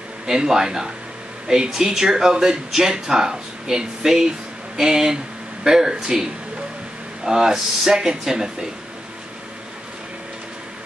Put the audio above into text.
And lie not. A teacher of the Gentiles in faith and verity. 2 Timothy.